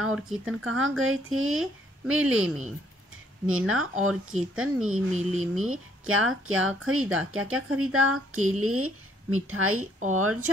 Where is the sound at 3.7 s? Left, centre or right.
Right.